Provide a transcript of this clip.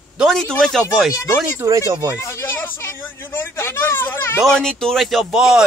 Don't need to raise your voice. Don't need to raise your voice. We are not stupid. You don't need to advise. You have to Don't need to raise your voice.